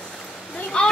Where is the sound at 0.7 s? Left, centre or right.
Left.